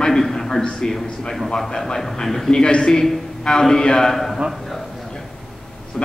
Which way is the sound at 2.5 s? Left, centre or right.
Left.